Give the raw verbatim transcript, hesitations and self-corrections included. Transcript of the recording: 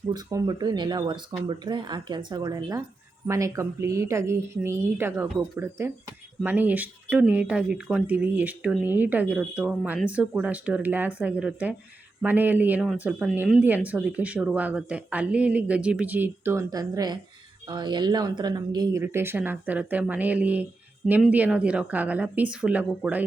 ಗುಡಿಸ್ಕೊಂಬಿಟ್ಟು ಇನ್ನೆಲ್ಲ ಒರೆಸ್ಕೊಂಬಿಟ್ರೆ ಆ ಕೆಲಸಗಳೆಲ್ಲ ಮನೆ ಕಂಪ್ಲೀಟಾಗಿ ನೀಟಾಗಿ ಆಗೋಗ್ಬಿಡುತ್ತೆ. ಮನೆ ಎಷ್ಟು ನೀಟಾಗಿ ಇಟ್ಕೊತೀವಿ, ಎಷ್ಟು ನೀಟಾಗಿರುತ್ತೋ ಮನಸ್ಸು ಕೂಡ ಅಷ್ಟು ರಿಲ್ಯಾಕ್ಸ್ ಆಗಿರುತ್ತೆ. ಮನೆಯಲ್ಲಿ ಏನೋ ಒಂದು ಸ್ವಲ್ಪ ನೆಮ್ಮದಿ ಅನಿಸೋದಕ್ಕೆ ಶುರುವಾಗುತ್ತೆ. ಅಲ್ಲಿ ಇಲ್ಲಿ ಗಜಿಬಿಜಿ ಇತ್ತು ಅಂತಂದರೆ ಎಲ್ಲ ಒಂಥರ ನಮಗೆ ಇರಿಟೇಷನ್ ಆಗ್ತಾಯಿರುತ್ತೆ. ಮನೆಯಲ್ಲಿ ನೆಮ್ಮದಿ ಅನ್ನೋದು ಇರೋಕ್ಕಾಗಲ್ಲ, ಪೀಸ್ಫುಲ್ಲಾಗೂ ಕೂಡ.